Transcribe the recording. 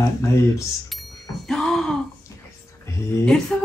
Na Elsa. Elsa.